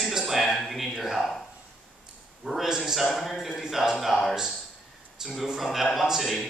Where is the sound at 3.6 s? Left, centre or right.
Centre.